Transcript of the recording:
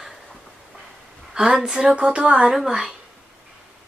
案ずることはあるまい。